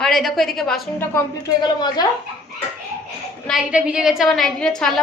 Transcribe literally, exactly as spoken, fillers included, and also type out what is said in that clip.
আর এই দেখো এদিকে বাসনটা কমপ্লিট হয়ে গেল মাজা, নাইটিটা ভিজে গেছে, আবার নাইটিটা ছাড়লাম।